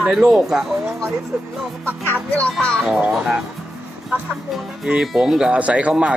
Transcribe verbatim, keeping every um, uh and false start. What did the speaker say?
ในโลกอ่ะ โอ้อร่อยที่สุดในโลกก็ปลาคำนี่แหละค่ะ อ๋อฮะ ปลาคำมูลนะคะ ที่ผมก็อาศัยเขามาก